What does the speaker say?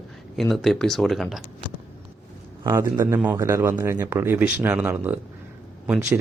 ഇന്നത്തെ എപ്പിസോഡ് കണ്ടാൽ. ആദ്യം തന്നെ മോഹൻലാൽ വന്നു കഴിഞ്ഞപ്പോൾ എവിഷനാണ് നടന്നത്. മുൻഷി.